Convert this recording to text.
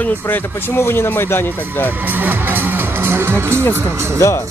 Что-нибудь про это? Почему вы не на Майдане тогда? На Киевском, что ли? Да.